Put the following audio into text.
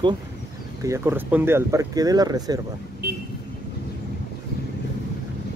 Que ya corresponde al Parque de la Reserva.